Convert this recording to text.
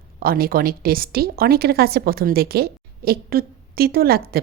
অনেক অনেক টেস্টি। অনেকের কাছে প্রথম দিকে একটু তিতো লাগতে।